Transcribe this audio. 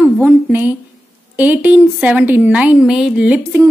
Won't ने 1879 में lip sync.